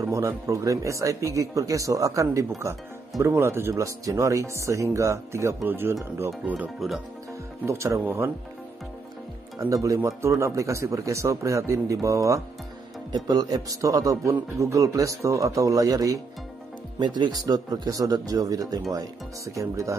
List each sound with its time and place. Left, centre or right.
0.0 s a man's voice: right
3.7 s speech: right
5.7 s speech: right
7.6 s speech: right
9.6 s speech: right
13.1 s speech: right
17.0 s speech: right